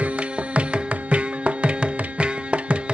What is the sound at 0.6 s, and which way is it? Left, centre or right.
Music, right.